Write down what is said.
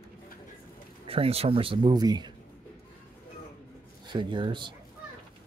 Transformers the movie figures.